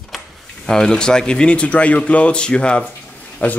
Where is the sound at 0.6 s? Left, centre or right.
Centre.